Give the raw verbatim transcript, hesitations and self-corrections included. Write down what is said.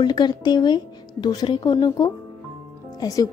Fold करते हुए दूसरे कोनों को ऐसे।